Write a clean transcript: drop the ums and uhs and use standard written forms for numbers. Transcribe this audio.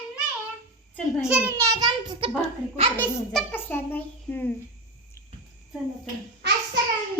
चल बाई. सरांनी आज आमचं भाकरी कुत्रा अभ्यास घेऊन जाईल. तपासला नाही. चला तर. आज सरांनी.